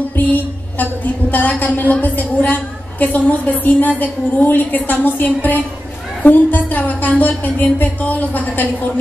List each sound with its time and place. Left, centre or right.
0.1 s a woman's voice: left